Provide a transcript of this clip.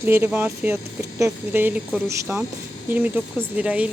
Var, fiyatı 44 lira 50 kuruştan 29 lira 50.